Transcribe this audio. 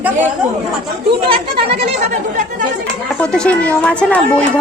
তারপর তো সেই নিয়ম আছে না, বই।